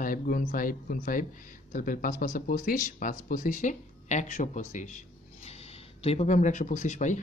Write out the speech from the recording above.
5 গুণ 5 গুণ 5, তারপরে 5 5 25, 5 25-এ 125। তো এইভাবে আমরা 125 পাই।